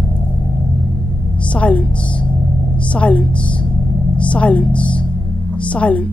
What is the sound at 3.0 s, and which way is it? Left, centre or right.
A woman's voice, left.